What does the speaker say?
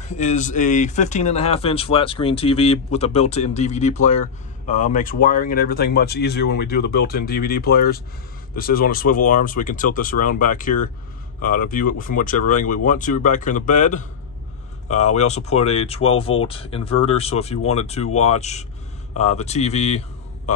Is a 15.5 inch flat screen TV with a built-in DVD player. Makes wiring and everything much easier when we do the built-in DVD players. This is on a swivel arm, so we can tilt this around back here to view it from whichever angle we want to. Back here in the bed. We also put a 12-volt inverter, so if you wanted to watch the TV